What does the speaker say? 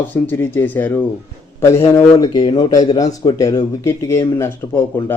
Century చేశారు. 15 ఓవర్లకి 105 runs కొట్టారు, wicket ఏమి నష్టపోకుండా.